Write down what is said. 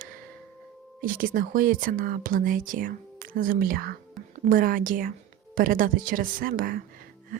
які знаходяться на планеті Земля. Ми раді передати через себе.